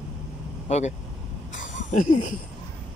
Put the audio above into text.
Okay.